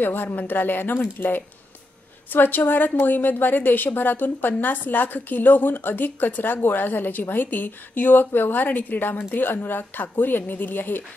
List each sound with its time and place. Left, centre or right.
0.0 s a woman's voice: left